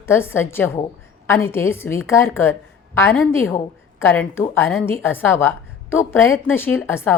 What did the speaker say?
तर सज्ज हो आणि ते स्वीकार कर. आनंदी हो, कारण तू आनंदी असावा, तू प्रयत्नशील असावा.